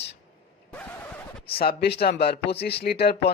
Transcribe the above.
26 number, 25 litre.